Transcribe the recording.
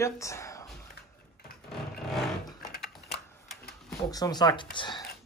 Och som sagt,